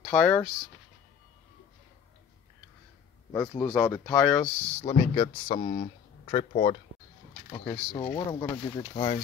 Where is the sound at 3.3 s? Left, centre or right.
Centre.